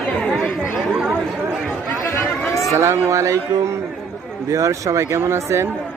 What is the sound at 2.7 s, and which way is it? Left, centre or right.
A man's voice, right.